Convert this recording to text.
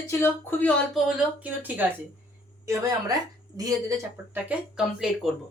ছিল খুবই অল্প হলো, কিন্তু ঠিক আছে। এভাবে আমরা ধীরে ধীরে চ্যাপ্টারটাকে কমপ্লিট করব।